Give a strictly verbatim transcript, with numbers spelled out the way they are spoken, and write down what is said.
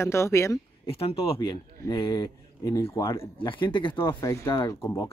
¿Están todos bien? Están todos bien. Eh, en el la gente que ha estado afectada, convocada.